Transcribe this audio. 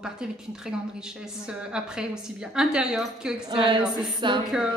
Partez avec une très grande richesse après, aussi bien intérieure que extérieure. Ouais, c'est ça. Donc,